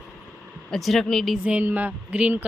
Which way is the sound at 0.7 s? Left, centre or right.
Centre.